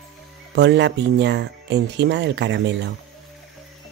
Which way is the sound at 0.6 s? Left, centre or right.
Right.